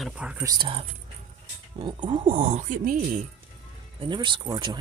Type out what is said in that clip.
Parker stuff. Ooh, look at me. I never score Johanna.